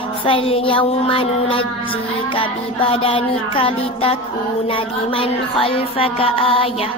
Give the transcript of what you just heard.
فاليوم ننجيك ببدنك لتكون لمن خلفك آية.